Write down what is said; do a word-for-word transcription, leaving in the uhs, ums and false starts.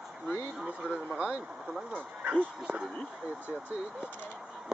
Nee, du musst wieder immer rein. Mach doch langsam. Ich? Wieso denn ich? Ey, C R C.